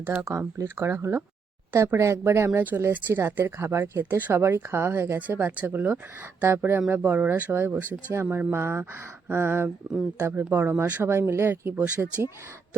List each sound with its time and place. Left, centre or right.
0.1 s speech: right
0.6 s speech: right